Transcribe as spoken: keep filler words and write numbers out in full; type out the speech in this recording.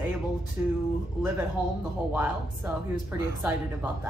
Able to live at home the whole while, so he was pretty excited about that.